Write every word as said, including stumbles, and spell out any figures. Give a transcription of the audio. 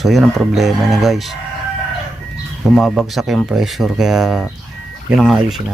So yun ang problema niya guys. Bumabagsak yung pressure, kaya yun ang ayusin natin.